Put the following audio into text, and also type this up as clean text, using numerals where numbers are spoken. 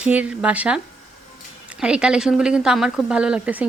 বাসা। আর এই কালেকশনগুলি কিন্তু আমার খুব ভালো লাগতেছে।